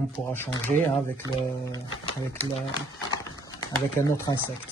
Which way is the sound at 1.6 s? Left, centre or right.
Centre.